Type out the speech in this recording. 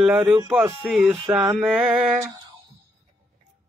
रूप शीशा में।